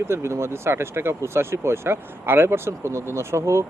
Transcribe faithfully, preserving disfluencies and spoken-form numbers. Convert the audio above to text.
বিনিময় দিচ্ছে আঠাশ টাকা পঁচাশি পয়সা, আড়াই পার্সেন্ট প্রণোদনা সহ।